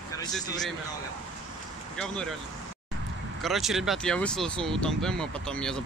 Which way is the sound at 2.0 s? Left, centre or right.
Centre.